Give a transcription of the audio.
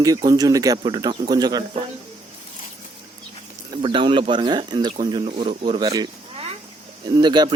இங்கே கொஞ்சோண்டு கேப் விட்டுட்டோம், கொஞ்சம் காட்டுப்பா. இப்போ டவுனில் பாருங்கள், இந்த கொஞ்சோண்டு ஒரு விரல் இந்த கேப்.